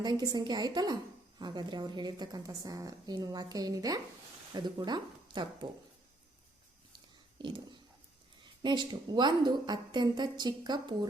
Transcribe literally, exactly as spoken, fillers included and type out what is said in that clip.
ಅಂಕಿ ಸಂಖ್ಯೆ ಆಯ್ತಲ್ಲ. ಹಾಗಾದರೆ ಅವ್ರು ಹೇಳಿರ್ತಕ್ಕಂಥ ಸ ಏನು ವಾಕ್ಯ ಏನಿದೆ, ಅದು ಕೂಡ ತಪ್ಪು ಇದು. ನೆಕ್ಸ್ಟ್, ಒಂದು ಅತ್ಯಂತ ಚಿಕ್ಕ ಪೂರ್ಣ.